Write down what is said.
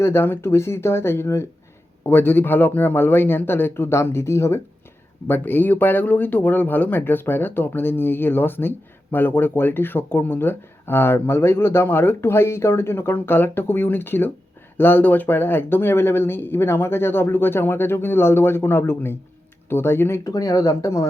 দাম একটু বেশি দিতে হয়, তাই জন্য এবার যদি ভালো আপনারা মালবাই নেন তাহলে একটু দাম দিতেই হবে। বাট এই পায়রাগুলো কিন্তু ওভারঅল ভালো ম্যাড্রাস পায়রা, তো আপনাদের নিয়ে গিয়ে লস নেই। ভালো করে কোয়ালিটির শখ করুন বন্ধুরা। আর মালবাইগুলোর দাম আরও একটু হাই এই কারণের জন্য, কারণ কালারটা খুব ইউনিক ছিল। লাল দোবাজ পায়রা একদমই অ্যাভেলেবেল নেই। ইভেন আমার কাছে এত আবলুক আছে, আমার কাছেও কিন্তু লাল দোবাজ কোনো আবলুক নেই। তো তাই জন্য একটুখানি আরও দামটা।